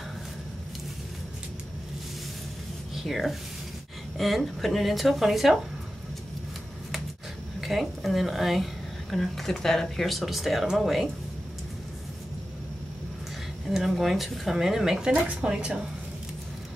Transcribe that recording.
Here, and putting it into a ponytail. Okay, and then I'm going to clip that up here so it'll stay out of my way. And then I'm going to come in and make the next ponytail.